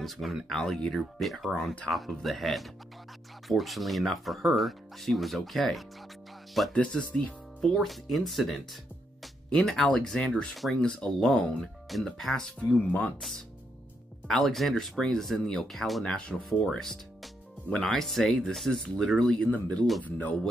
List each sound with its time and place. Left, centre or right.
0.0 s speech: centre
6.7 s speech: centre
7.7 s speech: centre
9.7 s speech: centre
12.8 s speech: centre
14.2 s speech: centre